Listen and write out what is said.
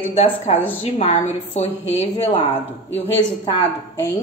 Das casas de mármore foi revelado e o resultado é